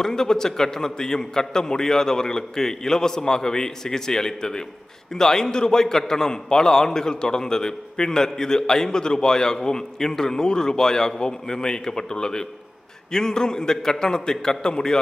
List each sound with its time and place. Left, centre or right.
0.0 s a man's voice: centre